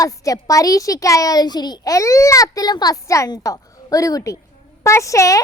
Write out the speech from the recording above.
First, പരീക്ഷയ്ക്കായാലും ശരി എല്ലാത്തിലും ഫസ്റ്റാണ് കേട്ടോ ഒരു കുട്ടി. പക്ഷേ